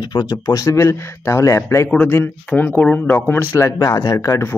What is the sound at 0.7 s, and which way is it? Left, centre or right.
Speech, left.